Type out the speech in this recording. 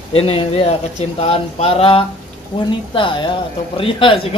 Ini dia kecintaan para wanita ya atau pria sih.